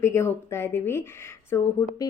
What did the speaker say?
ಉಡುಪಿಗೆ ಹೋಗ್ತಾ ಇದ್ದೀವಿ. ಸೊ ಉಡುಪಿ.